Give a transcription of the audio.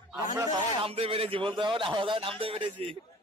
আমরা সবাই নামতে পেরেছি, বলতে হবে না, আমরা সবাই নামতে পেরেছি।